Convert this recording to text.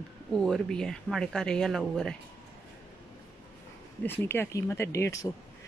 होर बी ऐ, माड़े घर एह् आह्ला होर ऐ। इसनी क्या कीमत ऐ? 150।